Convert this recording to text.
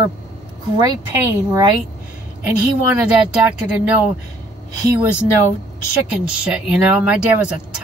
Great pain, right? And he wanted that doctor to know he was no chicken shit, you know? My dad was a